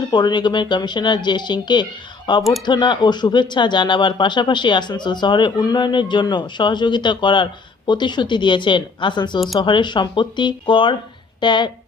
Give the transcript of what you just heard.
পৌর নিগমের commissioner J সিংকে অভ্যর্থনা ও শুভেচ্ছা জানাবার পাশাপাশি আসানসোল শহরের উন্নয়নের জন্য সহযোগিতা করার প্রতিশ্রুতি দিয়েছেন। আসানসোল শহরের সম্পত্তি কর।